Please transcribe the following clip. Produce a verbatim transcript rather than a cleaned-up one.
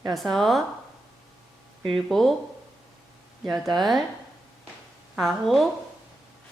여섯, 일곱, 여덟, 아홉.